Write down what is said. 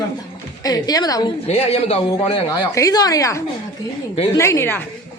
အေးအရင်မသာဘူး မင်းကအရက်မတော်ဘူးဟိုကောင်တွေက9ယောက် ဂိမ်းစောနေတာ ဂိမ်း နှိမ့်နေတာ။